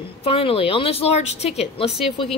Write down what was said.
Finally, on this large ticket. Let's see if we can